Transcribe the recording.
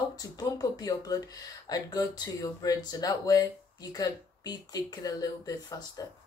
To pump up your blood and go to your brain, so that way you can be thinking a little bit faster.